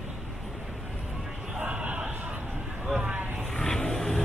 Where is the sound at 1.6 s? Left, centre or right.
Right.